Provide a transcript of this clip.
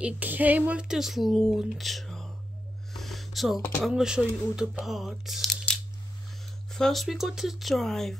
It came with this launcher. So I'm going to show you all the parts. First we got the driver.